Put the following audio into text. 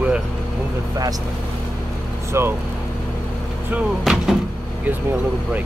We're moving faster. So 2 gives me a little break.